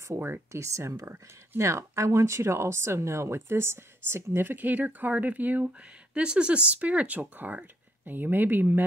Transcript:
For December. Now, I want you to also know with this significator card of you, this is a spiritual card. Now, you may be